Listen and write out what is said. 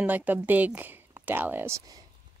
Like the big dahlias.